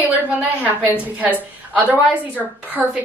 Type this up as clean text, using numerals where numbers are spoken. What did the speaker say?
Tailored when that happens, because otherwise these are perfect.